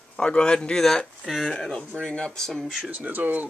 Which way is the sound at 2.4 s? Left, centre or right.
Centre.